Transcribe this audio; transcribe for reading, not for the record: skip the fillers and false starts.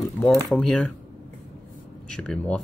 More from here. Should be more.